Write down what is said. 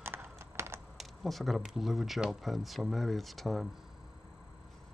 Also got a blue gel pen, so maybe it's time.